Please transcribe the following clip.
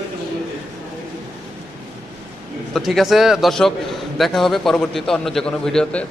তো ঠিক আছে দর্শক, দেখা হবে পরবর্তীতে অন্য যে কোনো ভিডিওতে।